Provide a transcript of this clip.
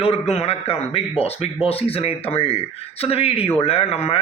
எல்லோருக்கும் வணக்கம். Bigg Boss season 8 Tamil. So இந்த வீடியோவில் நம்ம